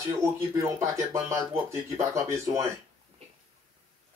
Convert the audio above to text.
Okipe yon pakèt bann malpwòpte ki pa kanpe sou anyen.